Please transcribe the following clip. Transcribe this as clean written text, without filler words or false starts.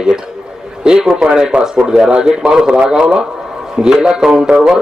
पाहिजेत. 1 रुपया नाही पासपोर्ट द्या. रागीट माणूस रागावला, गेला काउंटरवर.